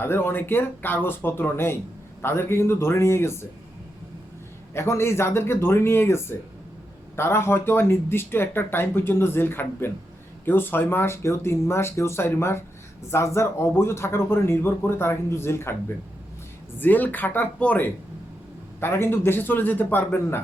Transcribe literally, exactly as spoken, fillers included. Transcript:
তাদের অনেকের কাগজপত্র নেই, তাদেরকে কিন্তু ধরে নিয়ে গেছে। এখন এই যাদেরকে ধরে নিয়ে গেছে তারা হয়তো বা নির্দিষ্ট একটা টাইম পর্যন্ত জেল খাটবেন, কেউ ছয় মাস, কেউ তিন মাস, কেউ চার মাস, যার যার অবৈধ থাকার উপরে নির্ভর করে তারা কিন্তু জেল খাটবেন। জেল খাটার পরে তারা কিন্তু দেশে চলে যেতে পারবেন না।